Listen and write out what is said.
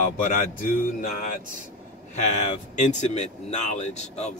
But I do not have intimate knowledge of